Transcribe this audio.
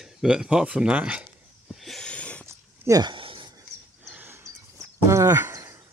But apart from that, yeah.